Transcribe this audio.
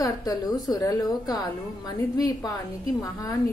కర్తలు సురలోకాలు మణిద్వీపానికి.